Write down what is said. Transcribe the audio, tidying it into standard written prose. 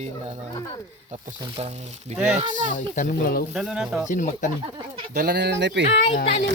Na ano, tapos yung parang bigas. Ah, itanim mo lalaw. Dalo na to. Sino magtanim? Dala nila na eh. Ay, tanim.